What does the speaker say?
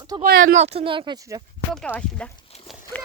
Topu ayağının altından kaçırıyor. Çok yavaş bir de.